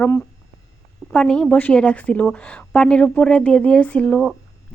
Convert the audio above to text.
গরম পানি বসিয়ে রাখছিল, পানির উপরে দিয়ে দিয়েছিল।